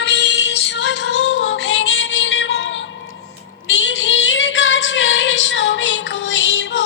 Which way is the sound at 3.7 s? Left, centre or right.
Left.